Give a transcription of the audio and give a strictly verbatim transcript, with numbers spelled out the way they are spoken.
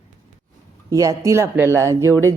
यातील आपल्याला जेवढे.